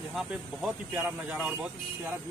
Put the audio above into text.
यहाँ पे बहुत ही प्यारा नज़ारा और बहुत ही प्यारा व्यू।